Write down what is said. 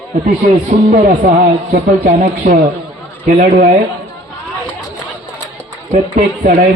अतिशय सुंदर असा हा चपल चाणाक्ष खेळाडू आहे. प्रत्येक चढाई.